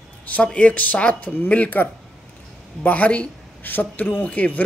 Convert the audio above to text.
सब एक साथ मिलकर बाहरी शत्रुओं के।